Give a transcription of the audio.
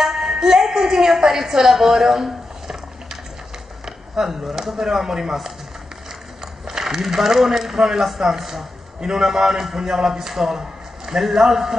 Lei continui a fare il suo lavoro. Allora, dove eravamo rimasti? Il barone entrò nella stanza. In una mano impugnava la pistola, nell'altra